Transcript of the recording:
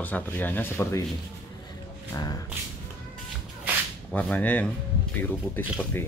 Satrianya seperti ini. Nah, warnanya yang biru putih seperti